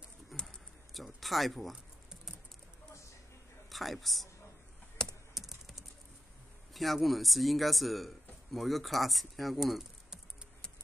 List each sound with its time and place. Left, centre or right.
0.3 s a sound: centre
0.9 s typing: centre
3.7 s a man's voice: centre
5.0 s computer keyboard: centre
5.3 s typing: centre
6.7 s speech: centre